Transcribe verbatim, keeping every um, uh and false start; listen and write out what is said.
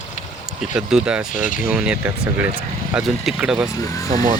इथं दूध असं घेऊन येतात सगळेच. अजून तिकडं बसले समोर.